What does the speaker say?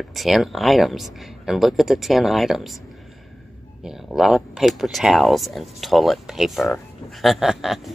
10 items. And look at the 10 items. You know, a lot of paper towels and toilet paper.